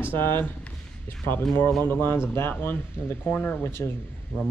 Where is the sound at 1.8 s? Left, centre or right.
Left.